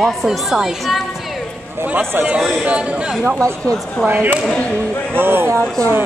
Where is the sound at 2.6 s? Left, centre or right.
Right.